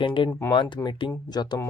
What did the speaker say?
Attended month meeting, যত।